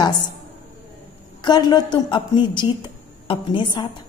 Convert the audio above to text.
कर लो तुम अपनी जीत अपने साथ।